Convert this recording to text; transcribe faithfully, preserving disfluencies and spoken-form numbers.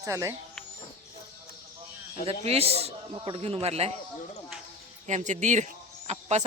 चालू आहे. आमचा पियुष मुकुट घेऊन उभारलाय. हे आमचे दीर आप्पा.